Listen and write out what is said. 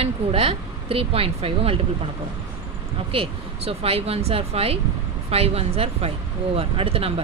கூட 3.5 மல்டிபிள் பண்ண போகிறோம். Okay, so 5 ones are 5, 5 ones are 5, over. அடுத்த நம்பர்.